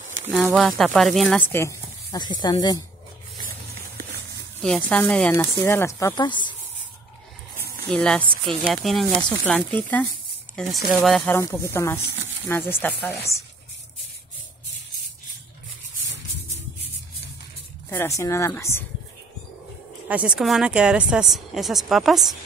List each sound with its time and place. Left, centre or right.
0.3 s a woman's voice: centre
4.6 s speech: centre
7.5 s a sound: right
7.9 s a woman's voice: centre
17.8 s speech: centre
20.1 s a woman's voice: centre